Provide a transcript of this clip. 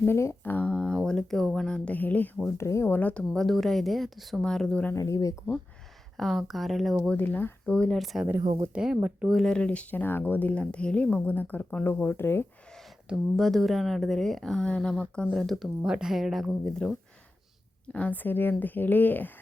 ಆಮೇಲೆ ಹೊಲಕ್ಕೆ ಹೋಗೋಣ ಅಂತ ಹೇಳಿ ಹೊರಟ್ರಿ. ಹೊಲ ತುಂಬ ದೂರ ಇದೆ, ಅದು ಸುಮಾರು ದೂರ ನಡಿಬೇಕು. ಕಾರೆಲ್ಲ ಹೋಗೋದಿಲ್ಲ, ಟೂ ವೀಲರ್ಸ್ ಆದರೆ ಹೋಗುತ್ತೆ. ಬಟ್ ಟೂ ವೀಲರಲ್ಲಿ ಇಷ್ಟು ಜನ ಆಗೋದಿಲ್ಲ ಅಂತ ಹೇಳಿ ಮಗುನ ಕರ್ಕೊಂಡು ಹೊರಟ್ರಿ. ತುಂಬ ದೂರ ನಡೆದ್ರೆ ನಮ್ಮ ಅಕ್ಕಂದ್ರಂತೂ ತುಂಬ ಟಯರ್ಡಾಗಿ ಹೋಗಿದ್ದರು. ಸರಿ ಅಂತ ಹೇಳಿ.